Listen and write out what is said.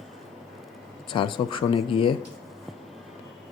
Search অপশনে গিয়ে।